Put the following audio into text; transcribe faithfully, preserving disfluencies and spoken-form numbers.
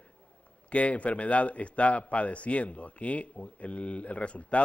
qué enfermedad está padeciendo. Aquí el, el resultado.